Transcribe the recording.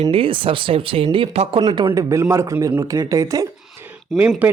Subscribe చేయండి. పక్కన్నటువంటి bell మార్కును మీరు నొక్కినట్టయితే మేము.